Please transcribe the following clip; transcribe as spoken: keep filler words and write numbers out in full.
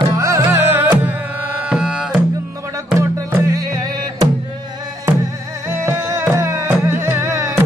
വടക്കോട്ടല്ലേ.